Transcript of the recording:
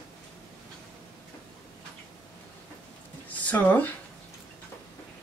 So.